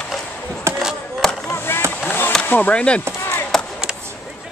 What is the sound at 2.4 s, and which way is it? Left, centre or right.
Speech, left.